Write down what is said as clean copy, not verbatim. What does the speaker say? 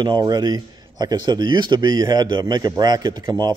Already. Like I said, it used to be you had to make a bracket to come off.